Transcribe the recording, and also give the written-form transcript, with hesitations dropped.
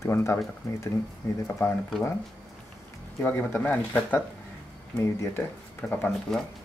ඉතින් ඔන්න තව එකක් මේ එතනින් මේ විදිහට කපා ගන්න පුළුවන්. ඒ වගේම තමයි අනිත් පැත්තත් මේ විදිහට කපන්න පුළුවන්.